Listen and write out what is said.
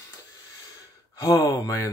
Oh man,